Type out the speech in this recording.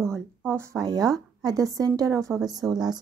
Ball of fire at the center of our solar